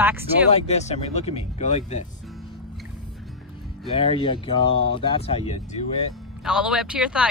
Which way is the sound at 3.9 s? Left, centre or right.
Centre.